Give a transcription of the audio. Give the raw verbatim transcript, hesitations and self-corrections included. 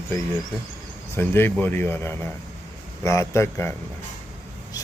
થઈ જશે સંજય બોરીવાલાના પ્રાતઃકાળના.